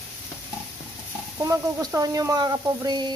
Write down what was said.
Kung magugustuhan nyo mga kapobre.